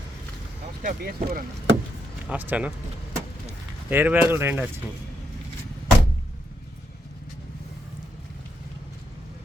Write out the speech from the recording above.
BS4 అన్న. Asthana? Air బ్యాగులు రెండు వచ్చినాయి.